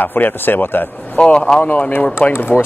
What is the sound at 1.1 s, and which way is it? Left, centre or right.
Speech, centre.